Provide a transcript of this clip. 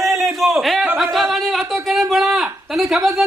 લીધું. એ બકાવાની વાતો કરે ભણા, તને ખબર છે?